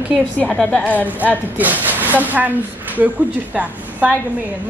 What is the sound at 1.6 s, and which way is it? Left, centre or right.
Speech, right.